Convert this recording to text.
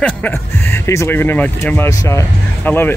He's waving in my shot. I love it.